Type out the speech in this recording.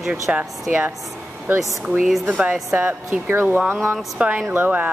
Your chest, yes. Really squeeze the bicep. Keep your long, long spine, low